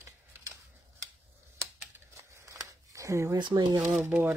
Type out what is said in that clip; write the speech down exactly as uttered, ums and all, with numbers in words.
Okay, where's my yellow border?